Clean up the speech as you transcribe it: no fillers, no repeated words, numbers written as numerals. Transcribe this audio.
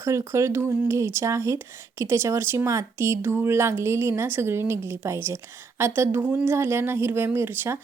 खळखळ धुवून घ्यायच्या आहेत की त्याच्यावरची माती धूळ लागलेली ना सगळी निघली पाहिजे. आता धुवून झाल्या ना हिरव्या मिरच्या.